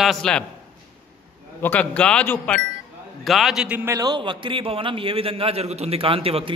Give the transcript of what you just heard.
Glass slab, ఒక గాజు దిమ్మెలో వక్రీభవనం ఏ విధంగా జరుగుతుంది, కాంతి వక్రీ.